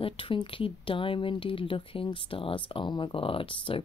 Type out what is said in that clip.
The twinkly diamondy looking stars. Oh my god, so